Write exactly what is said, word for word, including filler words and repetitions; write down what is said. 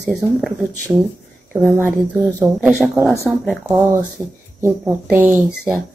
Vocês um produtinho que o meu marido usou para ejaculação precoce, impotência.